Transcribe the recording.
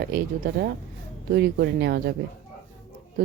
এই জুতাটা তৈরি করে নেওয়া যাবে। তো।